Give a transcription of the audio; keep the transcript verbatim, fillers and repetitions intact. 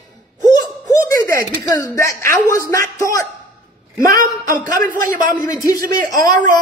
Who, who did that? Because that I was not taught. Mom, I'm coming for you, Mom. You've been teaching me all wrong.